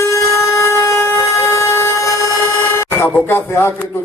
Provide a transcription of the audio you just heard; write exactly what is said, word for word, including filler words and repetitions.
Από κάθε άκρη του.